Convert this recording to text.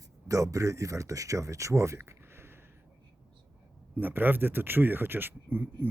dobry i wartościowy człowiek. Naprawdę to czuję, chociaż.